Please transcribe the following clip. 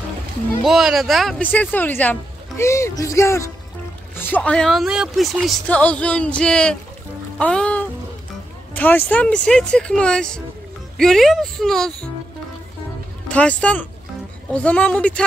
Bu arada bir şey söyleyeceğim. Rüzgar şu ayağına yapışmıştı az önce. Aa, taştan bir şey çıkmış. Görüyor musunuz? Taştan, o zaman bu bir